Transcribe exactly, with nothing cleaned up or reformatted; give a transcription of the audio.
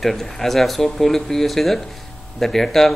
As I have so told you previously that the data.